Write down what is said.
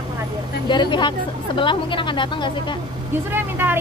Hadir. Dari pihak sebelah mungkin akan datang nggak sih, Kak? Justru yang minta hari